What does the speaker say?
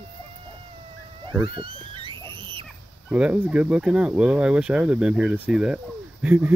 Perfect. Well, that was a good looking out, Willow. I wish I would have been here to see that.